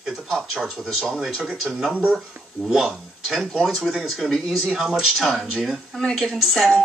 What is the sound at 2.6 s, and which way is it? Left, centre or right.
Speech, centre.